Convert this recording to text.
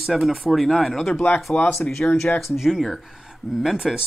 of 49. Another Black Velocity, Jaren Jackson Jr. Memphis.